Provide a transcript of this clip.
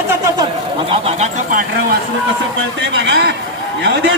चल, चल, चल. बघा बघा, तर पांढरं वासरू कसं पळतंय बघा. येऊ दे.